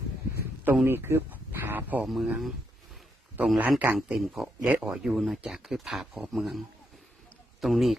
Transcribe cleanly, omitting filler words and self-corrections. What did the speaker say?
ตรงนี้คือผาพ่อเมือง ตรงลานกางเต็นท์พ่อยายอ๋ออยู่เนาะจ้ะ คือผาพ่อเมือง ตรงนี้